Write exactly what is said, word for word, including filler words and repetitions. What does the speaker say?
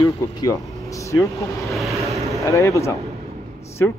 Circo aqui, ó. Circo. Pera aí, busão. Circo.